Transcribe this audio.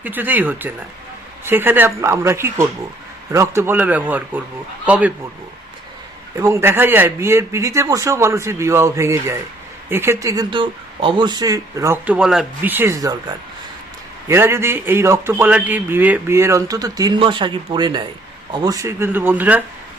কিছুতেই হচ্ছে না। সেখানে আমরা কি করব? রক্তপলা ব্যবহার করব, কবে পড়ব? এবং দেখা যায় বিয়ের পিঁড়িতে বসেও মানুষের বিবাহ ভেঙে যায়। এক্ষেত্রে কিন্তু অবশ্যই রক্তপলা বিশেষ দরকার। এরা যদি এই রক্তপলাটি বিয়ের অন্তত 3 মাস আগে পরে নেয়, অবশ্যই কিন্তু বন্ধুরা।